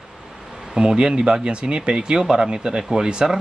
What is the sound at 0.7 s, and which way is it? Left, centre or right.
Speech, right.